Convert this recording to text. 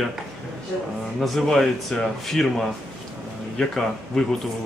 Називається фірма, яка виготовила.